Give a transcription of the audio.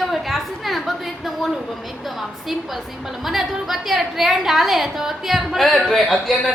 હોય કે આશીષને ને બધું એકદમ ઓલું ગમે, એકદમ આમ સિમ્પલ સિમ્પલ. મને થોડુંક અત્યારે ટ્રેન્ડ હાલે તો અત્યારે મને અત્યારના.